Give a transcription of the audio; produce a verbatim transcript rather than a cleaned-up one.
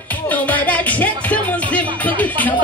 Nobody check someone simple.